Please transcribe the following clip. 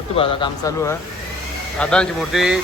आता काम चालू आहे. दादांची मूर्ती.